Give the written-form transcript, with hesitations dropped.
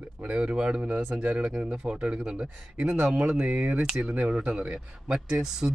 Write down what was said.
ഇവിടെ ഒരുപാട് വിനോദസഞ്ചാരികളൊക്കെ നിന്ന് ഫോട്ടോ എടുക്കുന്നുണ്ട്. ഇനി നമ്മൾ നേരെ ചെല്ലുന്ന എവിടോട്ടാണെന്നറിയാം? മറ്റേ.